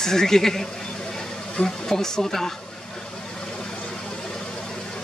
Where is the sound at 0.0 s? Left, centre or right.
Centre.